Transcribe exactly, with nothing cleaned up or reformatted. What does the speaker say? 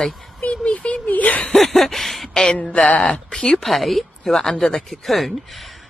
Feed me, feed me. And the pupae, who are under the cocoon,